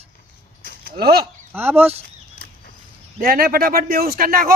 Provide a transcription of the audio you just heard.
Hello. હા boss. બેને ફટાફટ બેહોશ કરી નાખો.